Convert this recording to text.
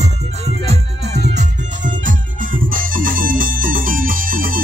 (no speech)